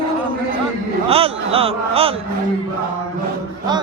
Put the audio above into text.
আল্লাহ আল্লাহ।